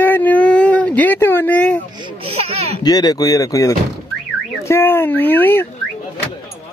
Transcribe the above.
जानू ये तो ने, ये देखो ये देखो ये देखो जानी।